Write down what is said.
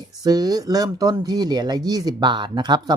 ซื้อเริ่มต้นที่เหรียญละ 20 บาทนะครับ